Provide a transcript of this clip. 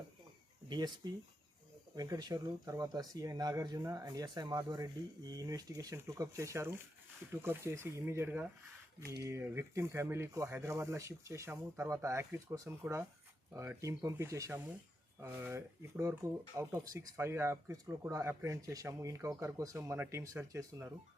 DSP Venkateswarlu, తర్వాత CI Nagarjuna and SI Madhava Reddy ఈ investigation టుకప్ చేశారు. ఈ టుకప్ చేసి ఇమీడియట్గా ఈ విక్టిమ్ ఫ్యామిలీకు హైదరాబాద్లో షిఫ్ట్ చేశాము. తర్వాత యాక్యూజ్ కోసం కూడా టీం పంపించేశాము. ఇప్పటివరకు out of 6, 5 యాక్యూజ్లో కూడా అప్రహెండ్ చేశాము. ఇంకొకరి కోసం మన టీం సెర్చ్ చేస్తున్నారు.